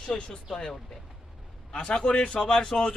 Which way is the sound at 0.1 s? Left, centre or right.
Centre.